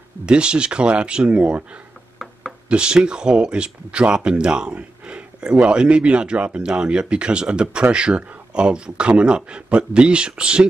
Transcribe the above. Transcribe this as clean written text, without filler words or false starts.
This is collapsing more. The sinkhole is dropping down. Well, it may be not dropping down yet because of the pressure of coming up. But these